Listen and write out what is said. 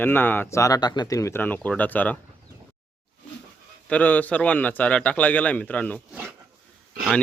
यांना चारा टाकण्यात येईल मित्रांनो, कोरडा चारा. तर सर्वांना चारा टाकला गेला आहे मित्रांनो. आणि.